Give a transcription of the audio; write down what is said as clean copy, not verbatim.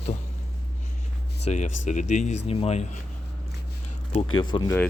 Це я всередині знімаю. Поки оформляю.